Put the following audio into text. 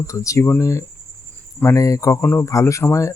তো জীবনে মানে কখনো ভালো সময়।